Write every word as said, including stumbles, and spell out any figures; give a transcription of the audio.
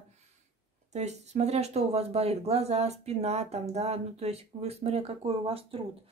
То есть, смотря что у вас болит, глаза, спина там, да, ну, то есть, вы смотря какой у вас труд.